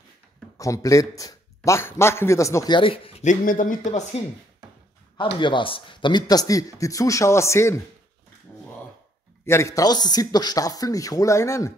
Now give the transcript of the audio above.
Komplett. Machen wir das noch, Erich? Legen wir in der Mitte was hin. Haben wir was? Damit das die Zuschauer sehen. Wow. Erich, draußen sind noch Staffeln. Ich hole einen.